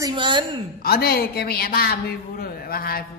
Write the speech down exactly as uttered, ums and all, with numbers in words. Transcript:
Gì mà ấn? Ở đây cái mẹ ba mươi phút rồi, ba mươi hai phút.